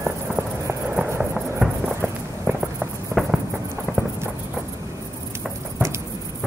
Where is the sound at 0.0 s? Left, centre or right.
Right.